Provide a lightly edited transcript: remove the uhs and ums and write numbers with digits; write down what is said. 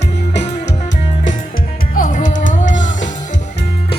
โอ้โห